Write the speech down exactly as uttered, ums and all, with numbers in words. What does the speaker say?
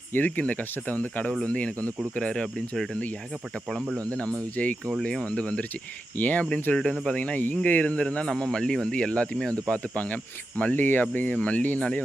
எதுக்கு இந்த கஷ்டத்தை வந்து கடவுள் வந்து எனக்கு வந்து கொடுக்குறாரு அப்படின்னு சொல்லிட்டு வந்து ஏகப்பட்ட புலம்பல் வந்து நம்ம விஜய்க்குள்ளேயும் வந்து வந்துருச்சு. ஏன் அப்படின்னு சொல்லிட்டு வந்து பார்த்திங்கன்னா, இங்கே இருந்திருந்தால் நம்ம மல்லி வந்து எல்லாத்தையுமே வந்து பார்த்துப்பாங்க. மல்லி அப்படி மல்லினாலே.